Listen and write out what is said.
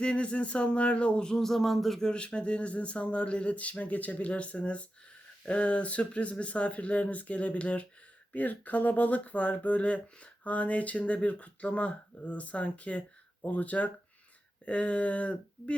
İnsanlarla, uzun zamandır görüşmediğiniz insanlarla iletişime geçebilirsiniz. Sürpriz misafirleriniz gelebilir. Bir kalabalık var. Böyle hane içinde bir kutlama sanki olacak. Bir